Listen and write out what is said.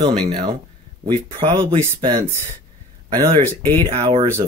Filming now. We've probably spent, I know there's 8 hours of